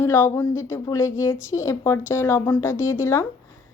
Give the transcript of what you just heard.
লবণ দিতে ভুলে গিয়েছি, এ পর্যায়ে লবণটা দিয়ে দিলাম।